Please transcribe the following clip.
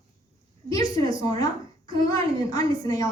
Bir süre sonra Kınalı Alev'in annesine.